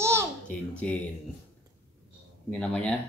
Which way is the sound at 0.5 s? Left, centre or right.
Centre.